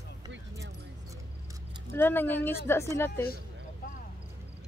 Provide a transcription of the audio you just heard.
Wala, nangingisda sila, te.